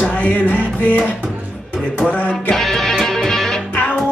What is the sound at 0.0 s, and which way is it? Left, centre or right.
Music, left.